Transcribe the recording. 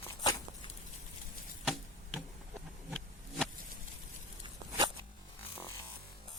(no speech)